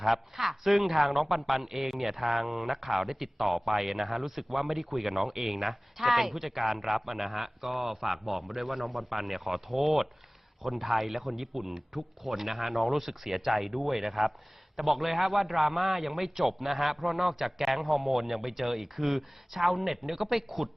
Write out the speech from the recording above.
ครับ ค่ะ ซึ่งทางน้องปันปันเองเนี่ยทางนักข่าวได้ติดต่อไปนะฮะรู้สึกว่าไม่ได้คุยกับน้องเองนะ ใช่ จะเป็นผู้จัดการรับอะนะฮะก็ฝากบอกมาด้วยว่าน้องปันปันเนี่ยขอโทษ คนไทยและคนญี่ปุ่นทุกคนนะฮะน้องรู้สึกเสียใจด้วยนะครับ แต่บอกเลยฮะว่าดราม่ายังไม่จบนะฮะเพราะนอกจากแก๊งฮอร์โมนยังไปเจออีกคือ ชาวเน็ตเนี่ยก็ไปขุด